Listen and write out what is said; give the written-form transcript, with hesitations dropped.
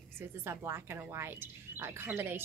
So this is a black and a white combination.